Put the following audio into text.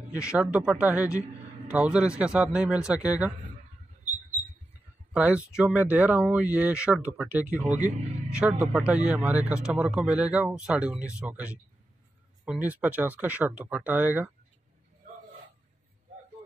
ये शर्ट दुपट्टा है जी, ट्राउज़र इसके साथ नहीं मिल सकेगा। प्राइस जो मैं दे रहा हूँ ये शर्ट दुपट्टे की होगी। शर्ट दुपट्टा ये हमारे कस्टमर को मिलेगा 1950 का जी, 1950 का शर्ट दुपट्टा आएगा।